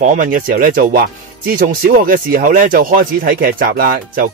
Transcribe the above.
訪問嘅時候咧就話，自從小學嘅時候咧就開始睇劇集啦，就。